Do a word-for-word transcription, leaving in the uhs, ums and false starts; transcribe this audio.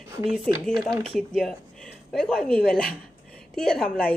มีสิ่งที่จะต้องคิดเยอะ ไม่ค่อยมีเวลา ที่จะทำอะไร